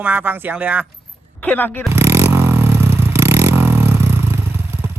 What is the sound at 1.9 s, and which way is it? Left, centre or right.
Vehicle, centre.